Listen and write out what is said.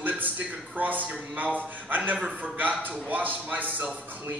Lipstick across your mouth. I never forgot to wash myself clean.